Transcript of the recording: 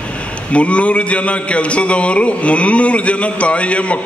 300 ಜನ ಕೆಲಸದವರು, 300 ಜನ ತಾಯಿಯ ಮಕ್ಕಳು.